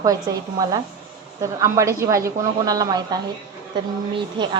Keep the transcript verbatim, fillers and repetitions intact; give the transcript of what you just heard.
दाखवायचं आहे तुम्हाला. तर आंबाड्याची भाजी कोणाकोणाला माहीत आहे? तर मी इथे.